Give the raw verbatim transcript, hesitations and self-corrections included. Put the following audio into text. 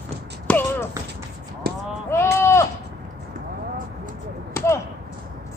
아! 아!